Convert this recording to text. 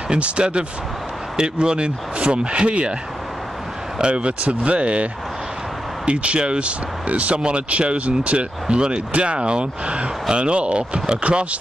Instead of it running from here over to there, someone had chosen to run it down and up across.